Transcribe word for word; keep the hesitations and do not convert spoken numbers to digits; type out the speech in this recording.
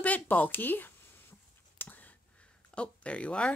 Bit bulky. Oh, there you are.